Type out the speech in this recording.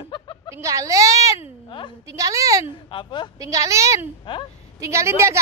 Tinggalin. Hah? Tinggalin. Apa? Tinggalin. Hah? Tinggalin dia.